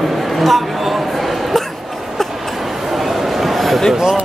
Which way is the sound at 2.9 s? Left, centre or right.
Centre.